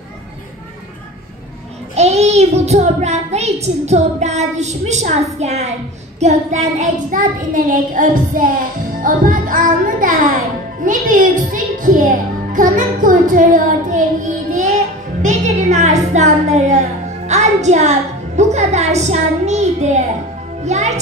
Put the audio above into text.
Ey bu topraklar için toprağa düşmüş asker, gökten ecdat inerek öpse, o pak alnı der, ne büyüksün ki, kanın kurtarıyor tevhidi, Bedir'in arslanları, ancak bu kadar şanlıydı. Yer.